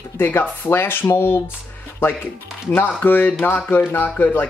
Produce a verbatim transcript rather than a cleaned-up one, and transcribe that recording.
They got flash molds, like not good, not good, not good. Like